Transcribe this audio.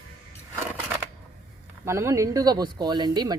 మనము నిండుగా పోసుకోవాలండి.